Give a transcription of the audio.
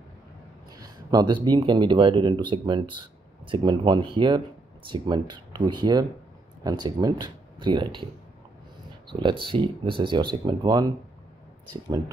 Now this beam can be divided into segments, segment 1 here, segment 2 here, and segment 3 right here. So let's see, this is your segment 1, segment